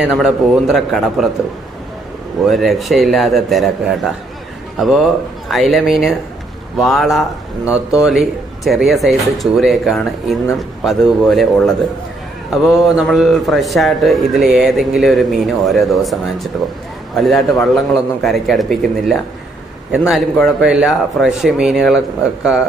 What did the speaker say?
നമ്മുടെ പൂന്തുറ കടപ്പുറത്ത് ഒരു രക്ഷയില്ലാത്ത തിരക്ക് കേട്ടാ. അപ്പോൾ അയിലമീൻ, വാള, നൊത്തോലി, ചെറിയ സൈസ് ചൂരയൊക്കെയാണ് ഇന്നും പതിവ് പോലെ ഉള്ളത്. അപ്പോൾ നമ്മൾ ഫ്രഷായിട്ട് ഇതിൽ ഏതെങ്കിലും ഒരു മീൻ ഓരോ ദിവസം വാങ്ങിച്ചിട്ട് പോകും. വലുതായിട്ട് വള്ളങ്ങളൊന്നും കരയ്ക്കടുപ്പിക്കുന്നില്ല. എന്നാലും കുഴപ്പമില്ല, ഫ്രഷ് മീനുകളൊക്കെ.